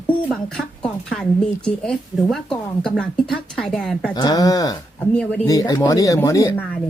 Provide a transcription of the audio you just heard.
ผู้บังคับกองพัน BGF หรือว่ากองกำลังพิทักษ์ชายแดนประจำเมียวดี นี่ไอ้หมอนี่ไอ้หมอนี่ มาเนี่ย